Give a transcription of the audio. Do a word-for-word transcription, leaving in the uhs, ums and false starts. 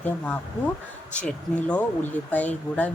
మాకు చట్నీలో ఉల్లిపాయ కూడా.